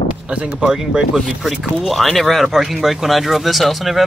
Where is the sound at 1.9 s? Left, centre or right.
Centre.